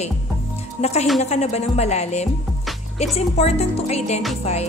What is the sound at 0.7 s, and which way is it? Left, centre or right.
Speech, left.